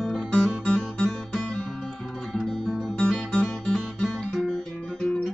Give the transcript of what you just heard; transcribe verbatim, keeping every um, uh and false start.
(no speech)